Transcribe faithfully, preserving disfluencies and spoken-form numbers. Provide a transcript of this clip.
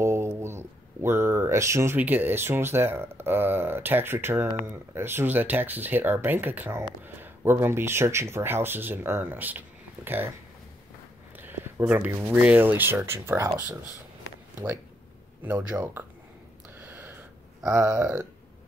We're, as soon as we get, as soon as that uh, tax return, as soon as that taxes hit our bank account, we're gonna be searching for houses in earnest, okay? We're gonna be really searching for houses. Like, no joke. Uh,